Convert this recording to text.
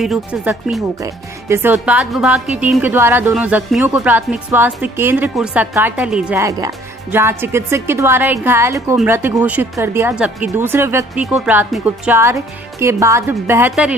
रूप से जख्मी हो गए, जिसे उत्पाद विभाग की टीम के द्वारा दोनों जख्मियों को प्राथमिक स्वास्थ्य केंद्र कुर्साकांटा ले जाया गया, जहां चिकित्सक के द्वारा एक घायल को मृत घोषित कर दिया, जबकि दूसरे व्यक्ति को प्राथमिक उपचार के बाद बेहतर।